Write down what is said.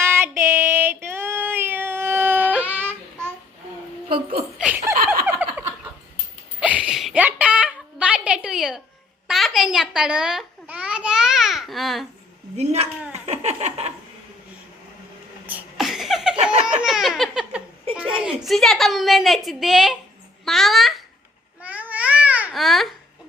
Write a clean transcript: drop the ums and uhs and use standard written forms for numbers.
Birthday to you. ఎట్టా birthday to you? తాత ఏం చేస్తాడు? ఆ. దిన్న. సుజాత ఏం తెచ్చిద్ది? మామ? ఆ?